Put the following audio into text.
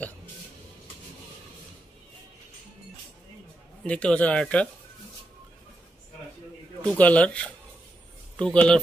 দেখতে পাচ্ছেন আরেকটা টু কালার।